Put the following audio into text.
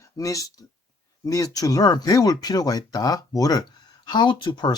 Needs to learn, 배울 필요가 있다. 뭐를? How to